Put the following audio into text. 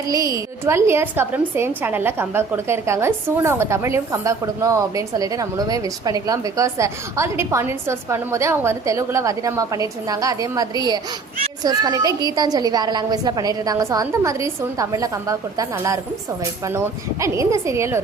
12 இயர்ஸ்க்கு அப்புறம் சேம் சேனலில் கம்பேக் கொடுக்க இருக்காங்க. சூன் அவங்க தமிழ்லையும் கம்பேக் கொடுக்கணும் அப்படின்னு சொல்லிட்டு நம்மளுமே விஷ் பண்ணிக்கலாம். Because already Pandian stores பண்ணும்போதே அவங்க வந்து தெலுங்குல வதினமா பண்ணிட்டு இருந்தாங்க. அதே மாதிரி ஸ்டோர்ஸ் பண்ணிட்டு கீதாஞ்சலி வேற லாங்குவேஜ்ல பண்ணிட்டு இருந்தாங்க. ஸோ அந்த மாதிரி சூன் தமிழில் கம்பேக் கொடுத்தா நல்லா இருக்கும். ஸோ வெயிட் பண்ணுவோம். அண்ட் இந்த சீரியல் ஒரு